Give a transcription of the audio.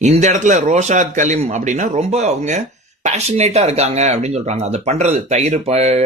இந்த இடத்துல ரோஷாத் கலிம் அப்படின்னா ரொம்ப அவங்க பேஷனேட்டா இருக்காங்க அப்படின்னு சொல்றாங்க. அதை பண்றது தயிர்.